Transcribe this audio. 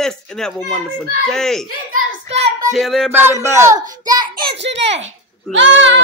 And have a wonderful day. Hit that subscribe button. Tell everybody about that internet. Bye.